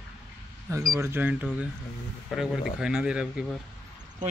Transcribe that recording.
एक बार ज्वाइंट हो गया, पर एक बार दिखाई ना दे रहा अब की बार।